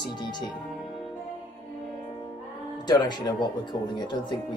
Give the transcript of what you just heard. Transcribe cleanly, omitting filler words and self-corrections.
Don't actually know what we're calling it. Don't think we